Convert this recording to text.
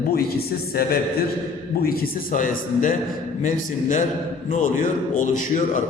Bu ikisi sebeptir. Bu ikisi sayesinde mevsimler ne oluyor? Oluşuyor.